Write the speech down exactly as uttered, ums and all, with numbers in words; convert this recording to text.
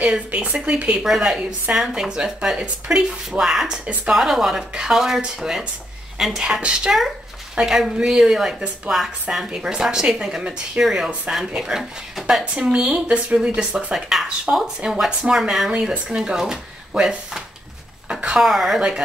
Is basically paper that you sand things with, but it's pretty flat. It's got a lot of color to it and texture. Like, I really like this black sandpaper. It's actually, I think, a material sandpaper. But to me, this really just looks like asphalt, and what's more manly that's gonna go with a car, like a